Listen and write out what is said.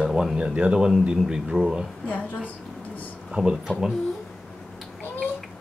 That one, yeah. The other one didn't regrow. Yeah, just this. How about the top one? Mimi.